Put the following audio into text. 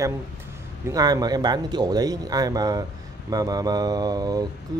Em những ai mà em bán những cái ổ đấy, những ai mà cứ.